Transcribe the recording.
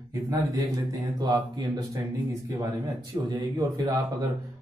इतना भी देख लेते हैं तो आपकी अंडरस्टैंडिंग इसके बारे में अच्छी हो जाएगी। और फिर आप अगर